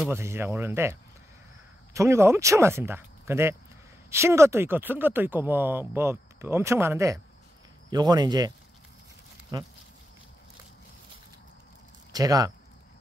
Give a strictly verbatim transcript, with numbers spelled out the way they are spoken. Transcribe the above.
버섯이라고 그러는데 종류가 엄청 많습니다. 근데 신 것도 있고 쓴 것도 있고 뭐, 뭐 엄청 많은데 요거는 이제 응? 제가.